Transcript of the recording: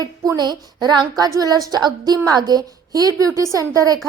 पुणे, रांका ज्वेलर्सच्या अगदी मागे, हीर beauty centre.